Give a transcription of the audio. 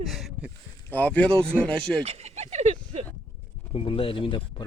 Afiyet olsun eşek. Bunda elimi de kopar.